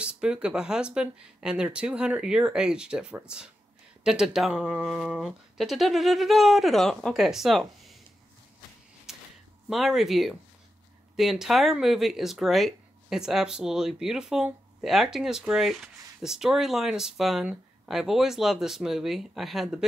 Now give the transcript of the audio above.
Spook of a husband and their 200-year age difference. Da da da da da da da da da da. Okay, so my review. The entire movie is great. It's absolutely beautiful. The acting is great. The storyline is fun. I've always loved this movie. I had the